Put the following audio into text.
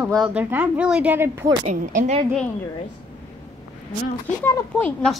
Well, they're not really that important, and they're dangerous. Well, you got a point. Now.